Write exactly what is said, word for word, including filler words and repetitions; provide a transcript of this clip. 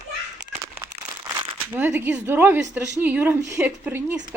Вони такі здорові, страшні. Юра мені як приніс.